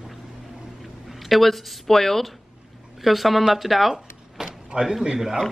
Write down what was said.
It was spoiled because someone left it out. I didn't leave it out.